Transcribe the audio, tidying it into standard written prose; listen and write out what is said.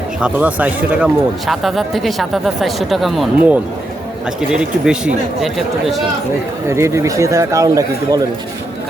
৭,৪০০ টাকা মন। ৭,০০০ থেকে ৭,৪০০ টাকা মন। মন। আজকে রেট একটু বেশি। রেট একটু বেশি। রেট বেশি থাকার কারণটা কি একটু বলেন?